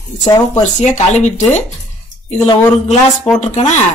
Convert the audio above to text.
சிவப்பரிசியை கழுவிட்டு இதில் ஒரு கிளாஸ் போட்டிருக்கேன்னா.